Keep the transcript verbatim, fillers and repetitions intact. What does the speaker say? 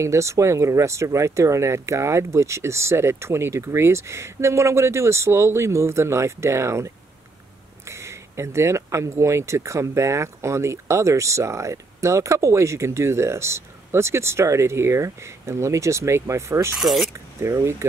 This way, I'm going to rest it right there on that guide, which is set at twenty degrees. And then what I'm going to do is slowly move the knife down. And then I'm going to come back on the other side. Now, a couple ways you can do this. Let's get started here, and let me just make my first stroke. There we go.